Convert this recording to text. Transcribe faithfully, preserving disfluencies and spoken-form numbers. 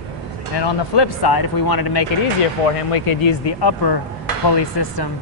And on the flip side, if we wanted to make it easier for him, we could use the upper pulley system.